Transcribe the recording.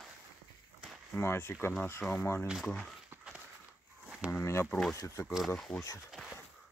Масика нашего маленького. Он у меня просится, когда хочет.